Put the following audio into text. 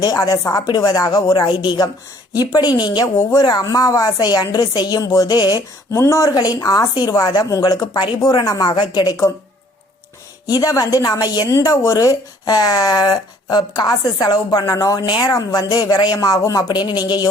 அதை சாப்பிடுவதாக ஒரு ஐதீகம். இப்படி நீங்கள் ஒவ்வொரு அமாவாசை அன்று செய்யும்போது முன்னோர்களின் ஆசீர்வாதம் உங்களுக்கு பரிபூரணமாக கிடைக்கும். இதை வந்து நாம் எந்த ஒரு காசு செலவு பண்ணணும், நேரம் வந்து விரயமாகும் அப்படின்னு நீங்கள்.